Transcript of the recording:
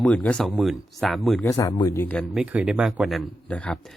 20,000 ก็ 20,000 30,000 ก็ 30,000 อย่างนั้นไม่เคยได้มากกว่านั้นนะครับ